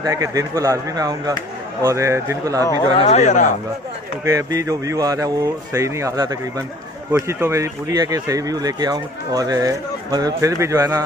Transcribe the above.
है कि दिन को लाजमी मैं आऊँगा और दिन को लाजमी जो है ना वीडियो बनाऊँगा, क्योंकि अभी जो व्यू आ रहा है वो सही नहीं आ रहा तकरीबन। कोशिश तो मेरी पूरी है कि सही व्यू लेके आऊँ और मतलब फिर भी जो है ना।